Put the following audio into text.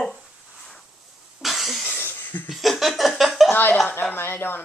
No, I don't. Never mind. I don't want to.